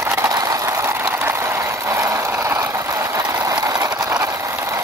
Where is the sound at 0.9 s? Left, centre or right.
Right.